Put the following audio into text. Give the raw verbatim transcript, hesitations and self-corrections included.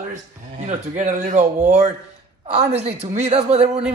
You know, to get a little award. Honestly, to me, that's why they weren't even.